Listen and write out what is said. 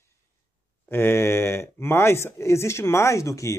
Mas existe mais do que